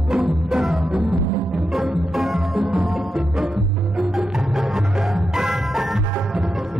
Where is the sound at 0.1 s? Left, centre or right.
Centre.